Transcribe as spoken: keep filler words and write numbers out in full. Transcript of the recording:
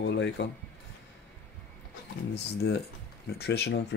Icon. And this is the nutritional information.